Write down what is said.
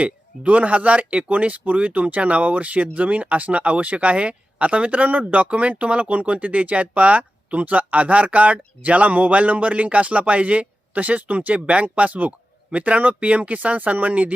2019 पूर्वी तुमच्या नावावर शेतजमीन असणं आवश्यक आहे. आता मित्रांनो, डॉक्युमेंट तुम्हाला कोणकोणते द्यायचे आहेत पहा. तुमचं आधार कार्ड, ज्याला mobile number link असला पाहिजे, तसेच तुमचे बँक पासबुक. मित्रांनो, PM किसान सन्मान निधी.